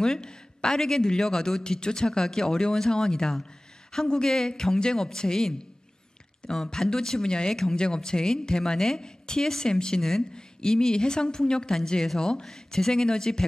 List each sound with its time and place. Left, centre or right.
0.0 s speech: centre
6.5 s speech: centre